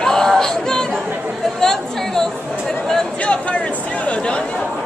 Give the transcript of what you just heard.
Oh God, I love turtles. I love You love pirates too, though, don't you?